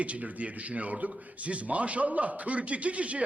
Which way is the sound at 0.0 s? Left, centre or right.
Right.